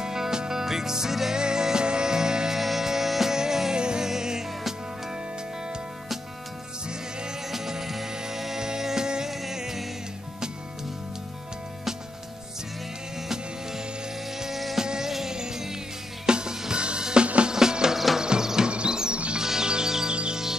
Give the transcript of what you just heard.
Big city.